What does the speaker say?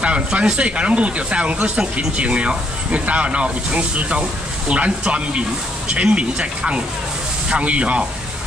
台湾全世界拢舞著，台湾阁算清静的哦，因为台湾哦有陈时中，有咱全民在抗议吼。